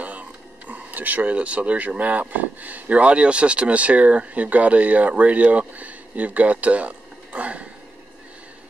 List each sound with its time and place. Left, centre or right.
0.0 s speech: right